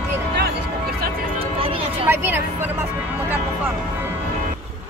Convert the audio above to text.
Da, deci conversația asta Mai bine, și mai bine fără mască, măcar pe afară.